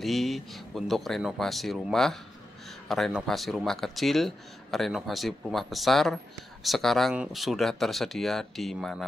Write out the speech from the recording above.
Untuk renovasi rumah, renovasi rumah kecil, renovasi rumah besar, sekarang sudah tersedia di mana.